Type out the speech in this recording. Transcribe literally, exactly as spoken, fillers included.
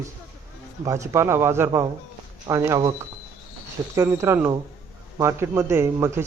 भाजीपाला बाजारभाव आणि आवक. शेतकरी मित्रांनो, मार्केटमध्ये मक्याची.